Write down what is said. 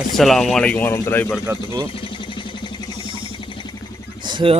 அஸ்ஸலாமு அலைக்கும் வரஹ்மத்துல்லாஹி வபரகாத்துஹு.